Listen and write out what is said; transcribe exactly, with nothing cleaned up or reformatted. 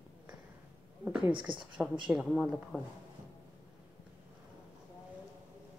ما كاين سكس البشر مشي لغماد لبوني.